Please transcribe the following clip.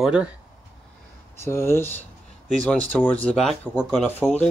Order. So these ones towards the back work on a folding.